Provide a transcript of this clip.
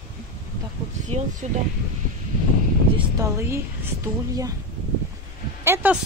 Так вот сел сюда. Здесь столы, стулья. Это